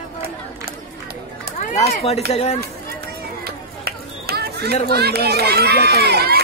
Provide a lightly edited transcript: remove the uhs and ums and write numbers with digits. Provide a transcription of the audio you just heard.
Last 40 seconds. Sinner.